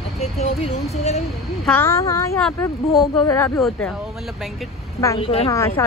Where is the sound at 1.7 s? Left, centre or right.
Centre.